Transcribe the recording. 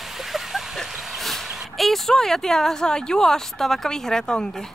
Ei suojatiellä saa juosta, vaikka vihreät onkin.